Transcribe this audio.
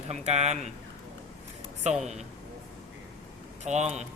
ทำการ ส่ง ทอง